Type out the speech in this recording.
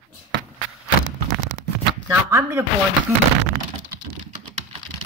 Now I'm going to go on Google.